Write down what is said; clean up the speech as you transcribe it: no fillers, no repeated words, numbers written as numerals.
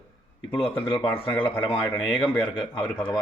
ഇപ്പോഴും അത്തരത്തിലുള്ള പ്രാർത്ഥനകളുടെ ഫലമായിട്ട് അനേകം പേർക്ക് ആ ഒരു ഭഗവാൻ.